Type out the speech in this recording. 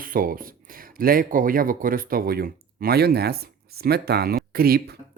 Соус, для якого я використовую майонез, сметану, кріп.